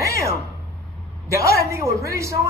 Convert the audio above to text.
Damn. The other nigga was really showing.